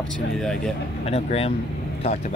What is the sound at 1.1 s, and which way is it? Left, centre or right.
Speech, left.